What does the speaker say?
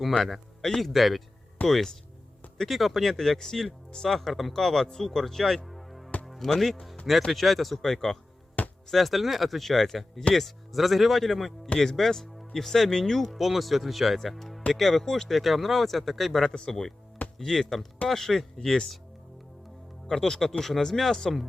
у мене, а їх 9. Тобто такі компоненти, як сіль, сахар, там, кава, цукор, чай, вони не відрізняються в сухпайках. Все остальне відрізняється. Є з розігрівателями, є без, і все меню повністю відрізняється. Яке ви хочете, яке вам подобається, таке й берете з собою. Є там каші, є картошка тушена з м'ясом.